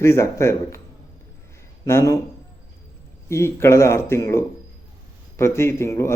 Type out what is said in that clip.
Increase ಆಗ್ತಾ ಇರಬೇಕು. ನಾನು ಈ ಕಳೆದ 6 ತಿಂಗಳು ಪ್ರತಿ ತಿಂಗಳು.